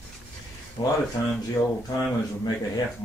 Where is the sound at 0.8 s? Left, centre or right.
Left.